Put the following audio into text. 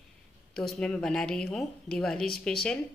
तो उसमें मैं बना रही हूँ दिवाली स्पेशल।